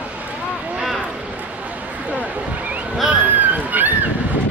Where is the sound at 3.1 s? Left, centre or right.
Right.